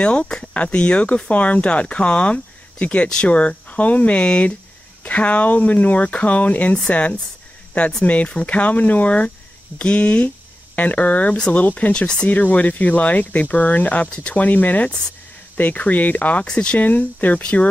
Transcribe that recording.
milk@theyogafarm.com to get your homemade cow manure cone incense that's made from cow manure, ghee, and herbs, a little pinch of cedarwood if you like. They burn up to 20 minutes. They create oxygen. They're pure